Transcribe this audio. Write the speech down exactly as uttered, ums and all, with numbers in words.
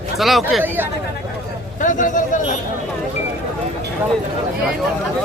चला, ओके.